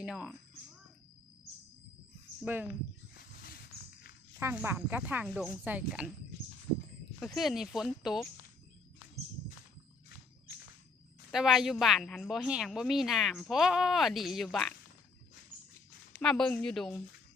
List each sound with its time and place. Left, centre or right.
0.0 s speech: centre
2.4 s speech: centre
3.2 s a sound: left
4.4 s speech: centre
7.3 s a woman's voice: centre
11.3 s a woman's voice: centre
16.2 s a woman's voice: centre